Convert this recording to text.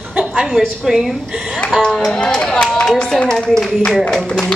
I'm Witch Queen. We're so happy to be here opening.